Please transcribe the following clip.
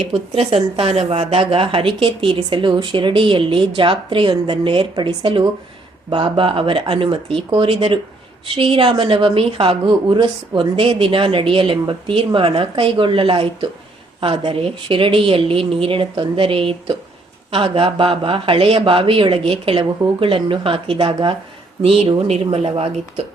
ಪುತ್ರ ಸಂತಾನವಾದಾಗ ಹರಿಕೆ ತೀರಿಸಲು ಶಿರಡಿಯಲ್ಲಿ ಜಾತ್ರೆಯೊಂದನ್ನೇರ್ಪಡಿಸಲು ಬಾಬಾ ಅವರ ಅನುಮತಿ ಕೋರಿದರು. ಶ್ರೀರಾಮನವಮಿ ಹಾಗೂ ಉರುಸ್ ಒಂದೇ ದಿನ ನಡೆಯಲೆಂಬ ತೀರ್ಮಾನ ಕೈಗೊಳ್ಳಲಾಯಿತು. ಆದರೆ ಶಿರಡಿಯಲ್ಲಿ ನೀರಿನ ತೊಂದರೆ ಇತ್ತು. ಆಗ ಬಾಬಾ ಹಳೆಯ ಬಾವಿಯೊಳಗೆ ಕೆಲವು ಹೂಗಳನ್ನು ಹಾಕಿದಾಗ ನೀರು ನಿರ್ಮಲವಾಗಿತ್ತು.